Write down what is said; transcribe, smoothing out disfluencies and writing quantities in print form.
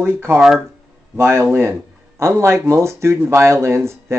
Fully carved violin. Unlike most student violins that